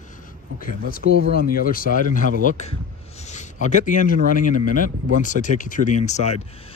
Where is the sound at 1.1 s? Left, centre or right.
Left.